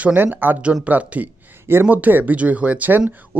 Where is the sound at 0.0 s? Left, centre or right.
Centre.